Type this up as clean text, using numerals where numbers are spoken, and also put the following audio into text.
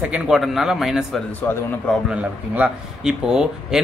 Second குவார்டர்னால minus வருது. So அது ஒன்றும் ப்ராப்ளம் இல்லை, ஓகேங்களா? இப்போது.